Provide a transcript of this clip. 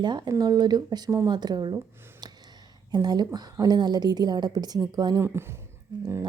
എന്നുള്ളൊരു വിഷമം മാത്രമേ ഉള്ളൂ. എന്നാലും അവന് നല്ല രീതിയിൽ അവിടെ പിടിച്ച് നിൽക്കുവാനും.